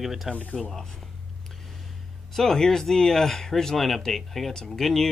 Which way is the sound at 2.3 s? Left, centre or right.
Centre.